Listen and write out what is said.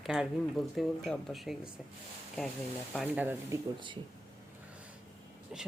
Carving বলতে বলতে অভ্যাস হয়ে গেছে, কার্ভিং না, পান্ডারা রেডি করছি।